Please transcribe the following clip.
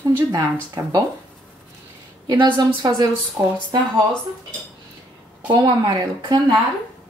Profundidade, tá bom? E nós vamos fazer os cortes da rosa com o amarelo canário.